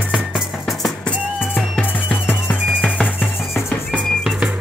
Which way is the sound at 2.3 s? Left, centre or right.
Left.